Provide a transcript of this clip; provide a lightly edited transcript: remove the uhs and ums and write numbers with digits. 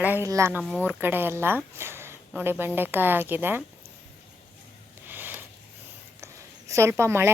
ಮಳೆ ಇಲ್ಲ ನಮ್ಮೂರ ಕಡೆ ಎಲ್ಲ. ನೋಡಿ, ಬೆಂಡೆಕಾಯಿ ಆಗಿದೆ. ಸ್ವಲ್ಪ ಮಳೆ.